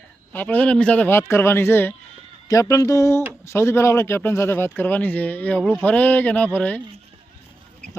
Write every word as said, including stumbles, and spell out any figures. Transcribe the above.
આપણે છે ને એમની સાથે વાત કરવાની છે. કેપ્ટન, તું સૌથી પહેલાં આપણે કેપ્ટન સાથે વાત કરવાની છે, એ અવળું ફરે કે ના ફરે?